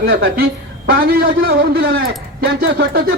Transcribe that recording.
करण्यासाठी पाणी योजना होऊन दिल्या नाही. त्यांच्या स्वतःचे.